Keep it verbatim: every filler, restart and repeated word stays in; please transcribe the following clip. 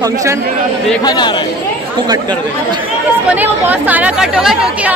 Function देखा जा रहा है, उसको कट कर देना। इसको नहीं, वो बहुत सारा कट होगा क्योंकि।